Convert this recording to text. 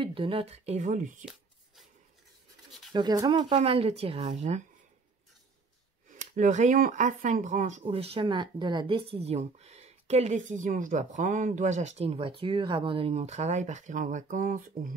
De notre évolution. Donc, il y a vraiment pas mal de tirages, hein. Le rayon à 5 branches ou le chemin de la décision. Quelle décision je dois prendre? Dois-je acheter une voiture, abandonner mon travail, partir en vacances ou